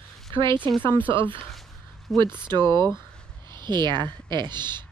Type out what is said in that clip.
Creating some sort of wood store here-ish.